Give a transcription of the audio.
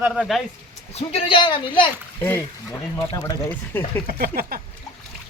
Guys. ಸುಮ್ಕಿರು ಜಯ, ನಾನು ಇಲ್ಲ. ಏಯ್, ಗಲೀಜ್ ಮಾತಾಡ್ಬೇಡ ಗೈಸ್.